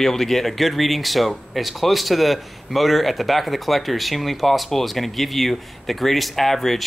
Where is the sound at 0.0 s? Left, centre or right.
Centre.